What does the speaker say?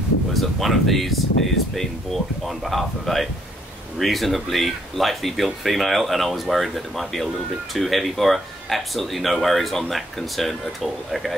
Was that one of these is being bought on behalf of a reasonably lightly built female, and I was worried that it might be a little bit too heavy for her. Absolutely no worries on that concern at all, okay?